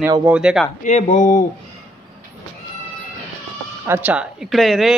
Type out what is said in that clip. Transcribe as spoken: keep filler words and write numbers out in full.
नाही भाऊ देखा, ए भाऊ, अच्छा इकडे रे.